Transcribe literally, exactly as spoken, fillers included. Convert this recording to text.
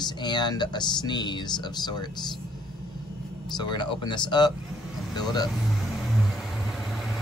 And a sneeze of sorts. So we're gonna open this up and fill it up.